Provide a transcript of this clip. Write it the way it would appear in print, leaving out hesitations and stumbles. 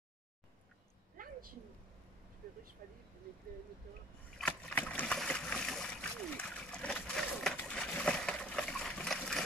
Planschen. Ich bin richtig verliebt in die Kleine da.